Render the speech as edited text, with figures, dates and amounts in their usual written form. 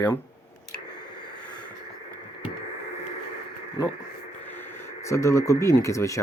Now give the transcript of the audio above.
Ну, це далекобійники, звичайно.